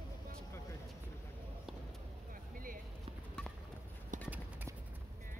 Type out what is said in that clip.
Смелее.